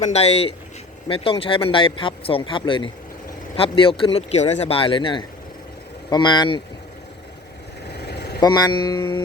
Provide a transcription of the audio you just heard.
บันได ไม่ต้องใช้บันไดพับสองพับเลยนี่ พับเดียวขึ้นรถเกี่ยวได้สบายเลยเนี่ย ประมาณ